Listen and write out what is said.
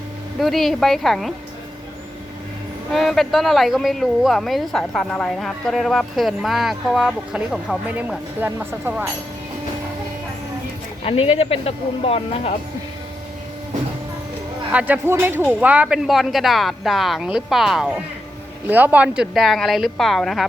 ดูดิใบแข็ง เป็นต้นอะไรก็ไม่รู้อ่ะ ไม่รู้สายพันธุ์อะไรนะครับ ก็เรียกได้ว่าเพลินมาก เพราะว่าบุคลิกของเขาไม่ได้เหมือนเพื่อนมาสักเท่าไหร่ อันนี้ก็จะเป็นตระกูลบอลนะครับ อาจจะพูดไม่ถูกว่าเป็นบอลกระดาษด่างหรือเปล่า หรือว่าบอลจุดแดงอะไรหรือเปล่านะคะ